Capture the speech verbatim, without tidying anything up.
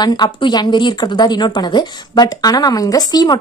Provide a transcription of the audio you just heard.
Up to n வரி இருக்கிறது தான் டினோட் பண்ணுது. பட் ஆனா நம்ம இங்க சி மட்டும்.